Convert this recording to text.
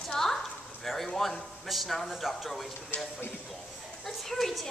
Doc? The very one. Miss Snell and the doctor are waiting there for you both. Let's hurry,